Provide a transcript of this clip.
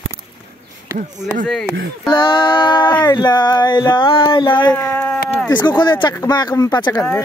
Lai, lai, lai, lai. त्यसको कसले चकमा पाचक।